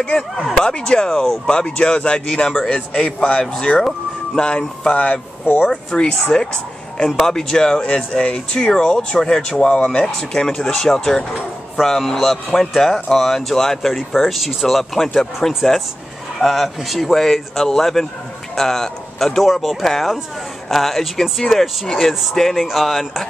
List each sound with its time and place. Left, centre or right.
0.7 s speech: left
1.5 s speech: left
5.6 s a woman's voice: centre
7.9 s speech: left
8.5 s speech: centre
10.0 s a man's voice: centre